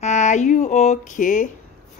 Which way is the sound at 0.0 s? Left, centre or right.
Left.